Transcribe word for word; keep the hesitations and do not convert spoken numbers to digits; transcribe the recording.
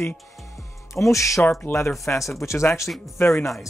Almost sharp leather facet, which is actually very nice.